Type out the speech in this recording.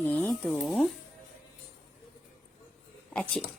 ရင်သူအချစ်။